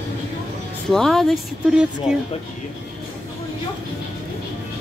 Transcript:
Сладости турецкие. Ну, такие.